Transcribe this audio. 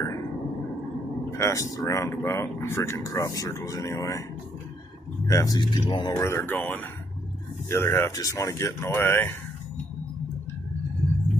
Past the roundabout, freaking crop circles anyway. Half these people don't know where they're going. The other half just want to get in the way.